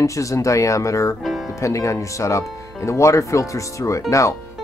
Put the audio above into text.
Inches in diameter, depending on your setup, and the water filters through it. Now,